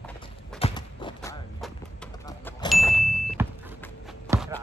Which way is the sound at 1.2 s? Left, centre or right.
Centre.